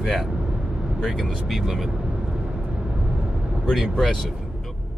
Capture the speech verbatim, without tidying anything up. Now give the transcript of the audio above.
That, breaking the speed limit. Pretty impressive.